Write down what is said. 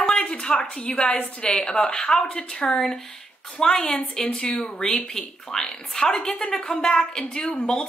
I wanted to talk to you guys today about how to turn clients into repeat clients, how to get them to come back and do